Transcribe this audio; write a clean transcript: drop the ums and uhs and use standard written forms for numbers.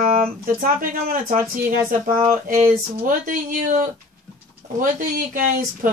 The topic I want to talk to you guys about is what do you guys